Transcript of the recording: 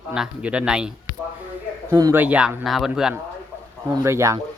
นะอยู่ด้านใน หุ้มด้วยยางนะครับเพื่อนๆ หุ้มด้วยยาง